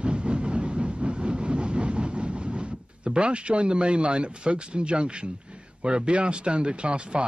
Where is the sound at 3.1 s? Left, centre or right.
Right.